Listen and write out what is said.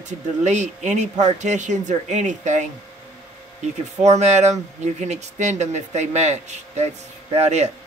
To delete any partitions or anything. You can format them, you can extend them if they match. That's about it.